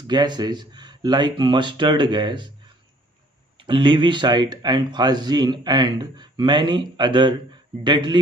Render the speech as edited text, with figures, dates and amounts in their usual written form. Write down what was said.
Gases like mustard gas, lewisite and phosgene and many other deadly